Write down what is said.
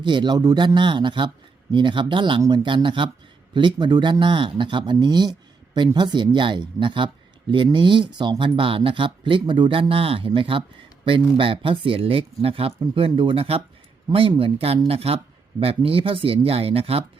เกตเราดูด้านหน้านะครับ นี่นะครับ ด้านหลังเหมือนกันนะครับ พลิกมาดูด้านหน้านะครับ อันนี้เป็นพระเศียรใหญ่นะครับ เหรียญนี้ 2,000 บาทนะครับ พลิกมาดูด้านหน้าเห็นไหมครับ เป็นแบบพระเศียรเล็กนะครับ เพื่อนๆดูนะครับ ไม่เหมือนกันนะครับ แบบนี้พระเศียรใหญ่นะครับ